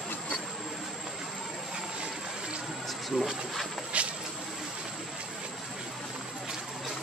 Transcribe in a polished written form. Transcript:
ស្មោះ។